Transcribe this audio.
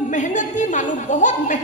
মেহনতি মানুহ, বহুত।